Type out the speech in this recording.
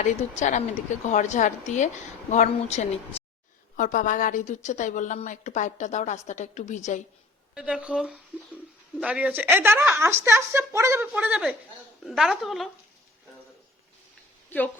গাড়ি ধুচ্ছে আর আমি এদিকে ঘর ঝাড় দিয়ে ঘর মুছে নিচ্ছি। ওর বাবা গাড়ি ধুচ্ছে, তাই বললাম একটু পাইপটা দাও, রাস্তাটা একটু ভিজাই। দেখো দাঁড়িয়ে আছে। এই দাঁড়া, আস্তে আস্তে, পড়ে যাবে পড়ে যাবে, দাঁড়াতে বলো। কেউ।